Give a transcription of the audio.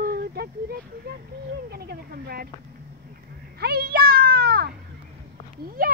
Ducky, ducky, ducky. I'm gonna give it some bread. Hiya! Yeah!